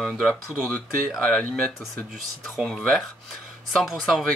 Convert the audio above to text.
De la poudre de thé à la limette, c'est du citron vert. 100%